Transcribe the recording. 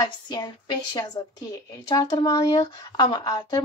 Yəni 5 yazıb TH artırmalıyıq, amma artırmırıq.